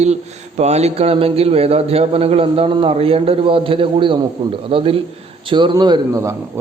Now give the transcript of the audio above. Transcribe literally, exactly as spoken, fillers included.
പാലിക്കണമെങ്കിൽ വേദാധ്യാപനകൾ എന്താണെന്ന് അറിയേണ്ട ഒരു ബാധ്യത കൂടി നമുക്കുണ്ട്. അതതിൽ ചേർന്ന് വരുന്നതാണ്.